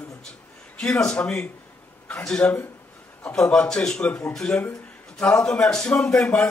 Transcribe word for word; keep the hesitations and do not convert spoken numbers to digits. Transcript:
করছেন কি না স্বামী কাজে যাবে, আপনার বাচ্চা স্কুলে পড়তে যাবে, তারা তো ম্যাক্সিমাম টাইম বাইরে।